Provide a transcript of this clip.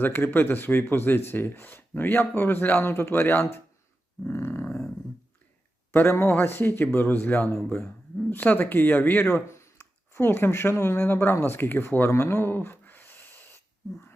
Закріпити свої позиції. Ну, я б розглянув тут варіант. Перемога Сіті би розглянув би. Все-таки я вірю. Фулхем ще, ну, не набрав наскільки форми. Ну,